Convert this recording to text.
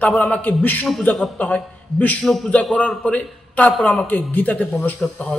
তারপর আমাকে বিষ্ণু পূজা করতে হয়। বিষ্ণু পূজা করার পরে তারপর আমাকে গীতাতে প্রবেশ করতে হয়।